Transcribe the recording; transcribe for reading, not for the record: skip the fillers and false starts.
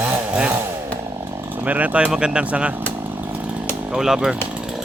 Ayan. So meron na tayo magandang sanga, Ka-lover.